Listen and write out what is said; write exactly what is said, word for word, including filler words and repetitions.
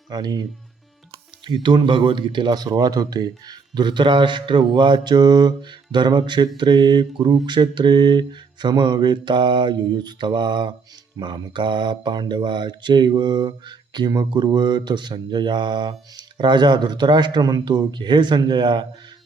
आणि इथून भगवद्गीतेला सुरुवात होते. धृतराष्ट्र उवाच, धर्मक्षेत्रे कुरुक्षेत्रे समवेता युयुत्सवा मामका पांडवाचैव किम कुर्वत संजया. राजा धृतराष्ट्र म्हणतो की हे संजया.